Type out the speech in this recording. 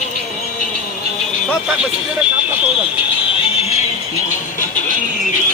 সব থাকবে, সিগারেটের কাপটা তো হয়ে যাবে।